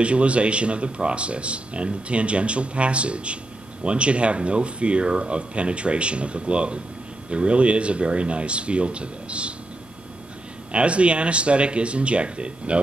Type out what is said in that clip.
Visualization of the process and the tangential passage, one should have no fear of penetration of the globe. There really is a very nice feel to this. As the anesthetic is injected,